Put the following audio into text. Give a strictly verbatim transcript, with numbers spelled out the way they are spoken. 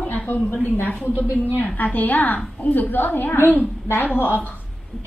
À không, vẫn đính đá full topping nha. À thế à, cũng rực rỡ thế à? Nhưng đá của họ.